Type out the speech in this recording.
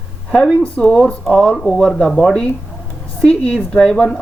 Having sores all over the body, she is driven.